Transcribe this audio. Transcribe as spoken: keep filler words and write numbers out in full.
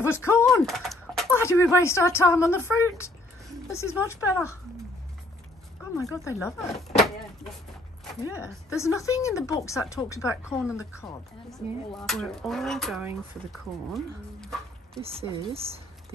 Was corn. Why do we waste our time on the fruit? This is much better. Oh my God, they love it. Yeah. Yeah. There's nothing in the books that talks about corn and the cob. Yeah, we're all going for the corn. This is